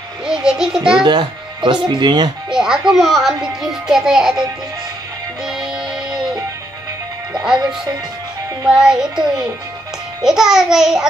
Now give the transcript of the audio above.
Ya, jadi kita. Ya udah, close videonya. Ya, aku mau ambil jus yang ada di harus itu. Itu ada kayak.